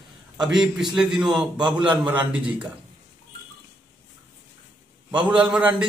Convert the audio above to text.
अभी पिछले दिनों बाबूलाल मरांडी जी का, बाबूलाल मरांडी।